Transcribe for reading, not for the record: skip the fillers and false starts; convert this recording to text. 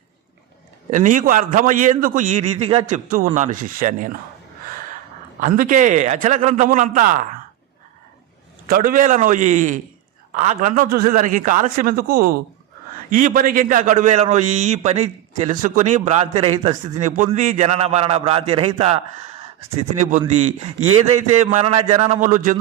నీకు అర్థమయ్యేందుకు ఈ రీతిగా చెప్తూ ఉన్నాను శిష్య నేను. అందుకే అచల గ్రంథమునంతా తడువేలనోయి, ఆ గ్రంథం చూసేదానికి ఇంకా ఆలస్యం ఎందుకు? ఈ పనికి ఇంకా గడువేలనోయి. ఈ పని తెలుసుకుని భ్రాంతిరహిత స్థితిని పొంది, జనన మరణ భ్రాంతిరహిత స్థితిని పొంది, ఏదైతే మరణ జననములు చెందు.